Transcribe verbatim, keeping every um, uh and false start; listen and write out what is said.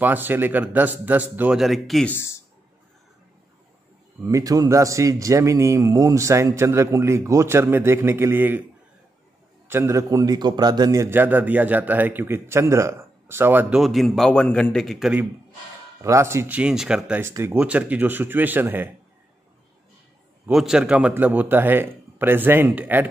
पाँच से लेकर दस दस दो हज़ार इक्कीस। मिथुन राशि, Gemini, moon sign, चंद्र कुंडली गोचर में देखने के लिए चंद्र कुंडली को प्राधान्य ज़्यादा दिया जाता है, क्योंकि चंद्र सवा दो दिन बावन घंटे के करीब राशि चेंज करता है। इसलिए गोचर की जो सिचुएशन है, गोचर का मतलब होता है प्रेजेंट, एट।